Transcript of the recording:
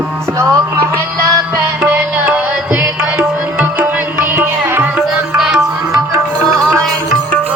شلوک محلہ پہلا۔ جے کر ستک منیے سب کے ستک ہوئے۔